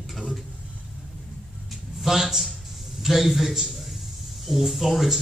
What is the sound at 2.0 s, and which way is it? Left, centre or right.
A man's voice, centre.